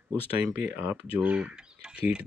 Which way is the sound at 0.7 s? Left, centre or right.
Right.